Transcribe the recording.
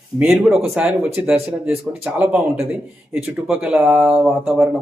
మీరు కూడా ఒకసారి వచ్చి దర్శనం చేసుకోండి, చాలా బాగుంటది. ఈ చుట్టుపక్కల వాతావరణం.